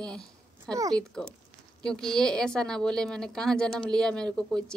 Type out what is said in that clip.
हरप्रीत को, क्योंकि ये ऐसा ना बोले मैंने कहाँ जन्म लिया, मेरे को कोई।